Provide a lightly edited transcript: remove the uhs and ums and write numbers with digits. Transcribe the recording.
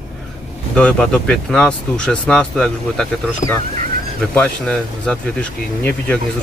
Chyba do 15, 16, jak już były take troszka wypaśne. Za dwie dyszki niy widzioł, niy.